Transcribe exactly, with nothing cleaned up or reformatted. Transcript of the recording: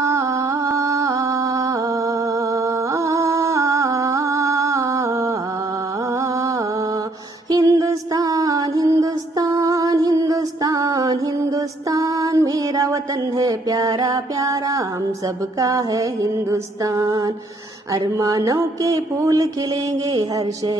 हिंदुस्तान हिंदुस्तान हिंदुस्तान हिंदुस्तान मेरा वतन है प्यारा प्यारा, हम सबका है हिंदुस्तान। अरमानों के फूल खिलेंगे हर शहर।